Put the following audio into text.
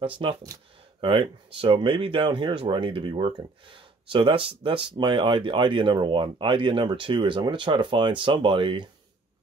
That's nothing. All right. So maybe down here is where I need to be working. So that's my idea number one. Idea number two is I'm going to try to find somebody.